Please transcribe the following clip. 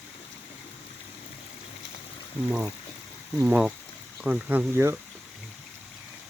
หมอกค่อนข้างเยอะ